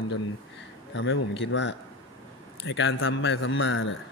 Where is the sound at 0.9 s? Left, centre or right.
Left.